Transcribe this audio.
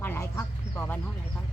บ้านหลายคัก พี่ปอบ้านเฮาหลายคัก